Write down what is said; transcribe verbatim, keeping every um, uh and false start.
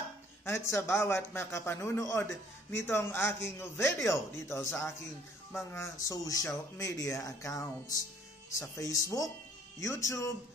At sa bawat makapanunood nitong aking video dito sa aking mga social media accounts sa Facebook, YouTube,